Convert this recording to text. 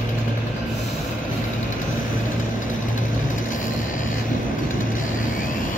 (no speech)